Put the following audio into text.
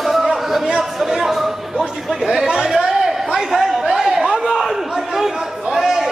Komm her, komm her! Wo ist die Brücke? Pfeifen! Pfeifen!